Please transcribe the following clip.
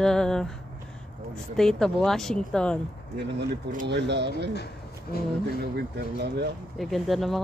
The state of Washington. Yan naman ay puro oil lang eh. Dating na winter lang yan. Eh, ganda ng mga